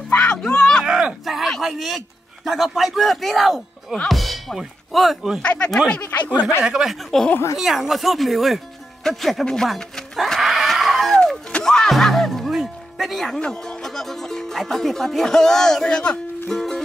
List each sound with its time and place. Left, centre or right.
0.1 s a sound: centre
0.8 s a sound: centre
1.6 s a man's voice: centre
5.4 s speech: centre
6.0 s speech: left
6.6 s speech: centre
9.0 s neigh: centre
11.6 s music: centre
13.4 s speech: centre
16.5 s music: centre